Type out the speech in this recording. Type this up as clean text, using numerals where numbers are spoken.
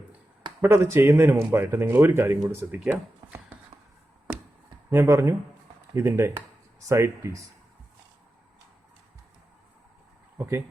But അത് ചെയ്യുന്നതിന് മുമ്പായിട്ട് നിങ്ങൾ ഒരു കാര്യം കൂടി ശ്രദ്ധിക്കുക. ഞാൻ പറഞ്ഞു ഇതിന്റെ side piece, okay.